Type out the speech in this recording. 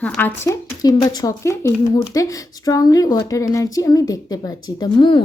আছে, কিংবা ছকে এই মুহূর্তে strongly water energy আমি দেখতে পাচ্ছি। The moon.